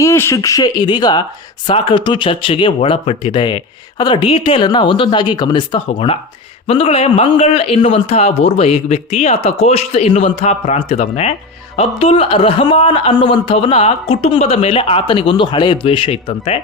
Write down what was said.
ಈ ಶಿಕ್ಷೆ ಇದೀಗ ಸಾಕಷ್ಟು ಚರ್ಚೆಗೆ ಒಳಪಟ್ಟಿದೆ. ಅದರ ಡೀಟೇಲನ್ನು ಒಂದೊಂದಾಗಿ ಗಮನಿಸ್ತಾ ಹೋಗೋಣ. ಬಂಧುಗಳೇ, ಮಂಗಳ್ ಎನ್ನುವಂತಹ ಓರ್ವ ವ್ಯಕ್ತಿ, ಆತ ಕೋಶ್ತ್ ಎನ್ನುವಂತಹ ಪ್ರಾಂತ್ಯದವನೇ. ಅಬ್ದುಲ್ ರಹಮಾನ್ ಅನ್ನುವಂಥವನ ಕುಟುಂಬದ ಮೇಲೆ ಆತನಿಗೊಂದು ಹಳೆಯ ದ್ವೇಷ ಇತ್ತಂತೆ.